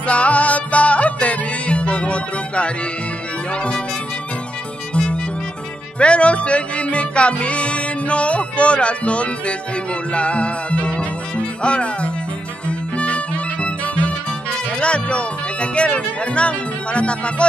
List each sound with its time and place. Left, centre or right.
0.0 s music: left
3.5 s speech: left
4.9 s music: left
5.9 s speech: left
10.1 s music: left
14.8 s speech: left